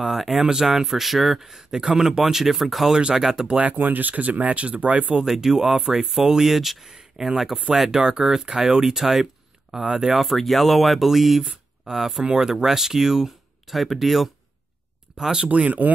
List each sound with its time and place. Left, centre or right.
0.0 s speech: centre
0.4 s speech: centre
1.5 s speech: centre
3.4 s speech: right
3.7 s speech: right
4.1 s speech: right
5.2 s speech: centre
10.1 s speech: centre
12.3 s speech: right
12.6 s speech: centre
15.1 s speech: right
15.4 s speech: right